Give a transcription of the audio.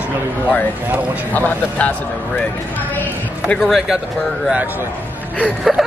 All right, I don't want you. I'm gonna have to pass it to Rick. Pickle Rick got the burger, actually.